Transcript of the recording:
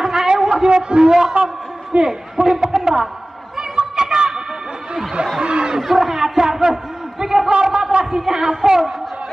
Anake wong yo buang. Piye? Klimpeken ra? Kurang ajar terus. Pikir hormat lagi nyapu.